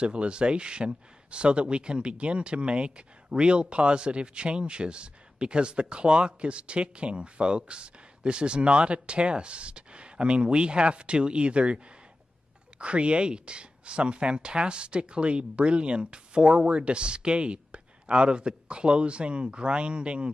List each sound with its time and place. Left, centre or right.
0.0 s speech: right